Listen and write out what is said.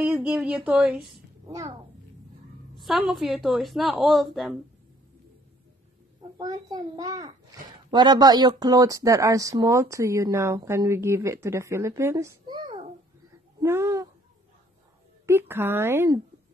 You give your toys. No. Some of your toys, not all of them. I want them back. What about your clothes that are small to you now? Can we give it to the Philippines? No. No. Be kind.